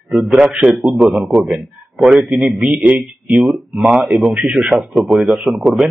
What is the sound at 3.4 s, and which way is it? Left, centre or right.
Speech, centre.